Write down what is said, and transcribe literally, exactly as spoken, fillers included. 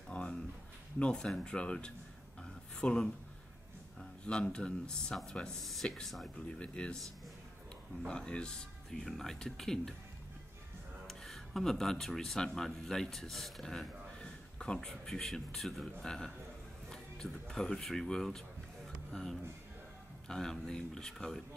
On North End Road, uh, Fulham, uh, London, Southwest six, I believe it is, and that is the United Kingdom. I'm about to recite my latest uh, contribution to the uh, to the poetry world. Um, I am the English poet.